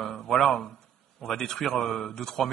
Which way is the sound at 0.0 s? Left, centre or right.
Centre.